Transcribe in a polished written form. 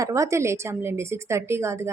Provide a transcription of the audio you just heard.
తర్వాతే లేచాంలేండి, 6:30 కాదు.